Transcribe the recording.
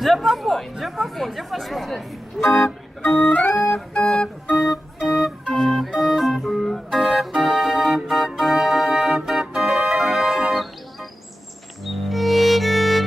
Zdaj pa bo, zdaj pa bo, zdaj pa šlo.